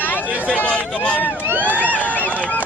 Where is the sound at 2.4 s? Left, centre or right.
Left.